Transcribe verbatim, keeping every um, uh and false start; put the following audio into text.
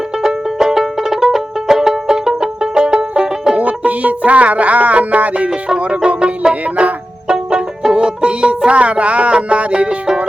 পতি ছাড়া নারীর স্বর্গ মিলে না, পতি ছাড়া নারীর স্বর্গ।